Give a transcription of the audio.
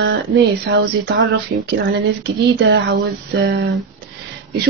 ناس، عاوز يتعرف يمكن على ناس جديدة، عاوز يشوف.